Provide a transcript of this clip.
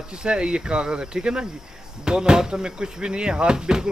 माचिस है, ये कागज़ है, ठीक है ना जी। दोनों हाथों में कुछ भी नहीं है, हाथ बिल्कुल।